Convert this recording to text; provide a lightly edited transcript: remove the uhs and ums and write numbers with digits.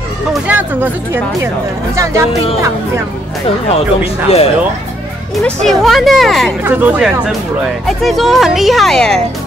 我现在整个是甜甜的，很像人家冰糖这样。很好的东西耶。你们喜欢呢？这桌竟然征服了哎！哎，这桌很厉害哎。